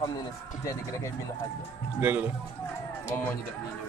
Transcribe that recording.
Xam ne ku tedd ki rek ay bind xasida. Dëgg la. Moom moo ñu def lii ñu.